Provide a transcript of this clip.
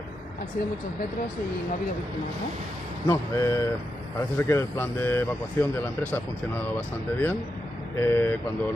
Han sido muchos metros y no ha habido víctimas, ¿no? No, parece ser que el plan de evacuación de la empresa ha funcionado bastante bien. Cuando